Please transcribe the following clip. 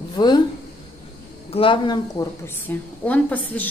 В главном корпусе. Он посвежее.